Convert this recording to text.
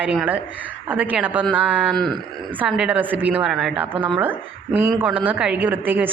കാര്യങ്ങൾ അതൊക്കെയാണ്. അപ്പം സൺഡേയുടെ റെസിപ്പി എന്ന് പറയണത് കേട്ടോ. അപ്പോൾ നമ്മൾ മീൻ കൊണ്ടുവന്ന് കഴുകി വൃത്തിയാക്കി.